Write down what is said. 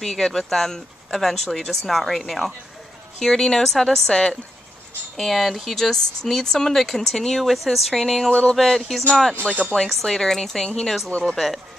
Be good with them eventually, just not right now. He already knows how to sit, and he just needs someone to continue with his training a little bit. He's not like a blank slate or anything. He knows a little bit.